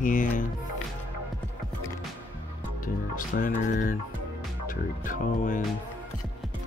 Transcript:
Darius Leonard, Tarik Cohen.